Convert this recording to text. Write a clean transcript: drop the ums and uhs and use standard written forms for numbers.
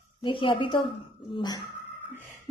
देखिए अभी तो।